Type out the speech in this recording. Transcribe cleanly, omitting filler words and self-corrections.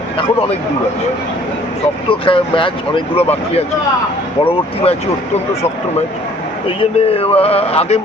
এখন অনেক দূর আছে, শক্ত ম্যাচ অনেকগুলো বাকি আছে, পরবর্তী ম্যাচই অত্যন্ত শক্ত ম্যাচ। এই জন্যে আগে।